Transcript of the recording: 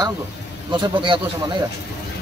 No sé por qué ella actúa de esa manera.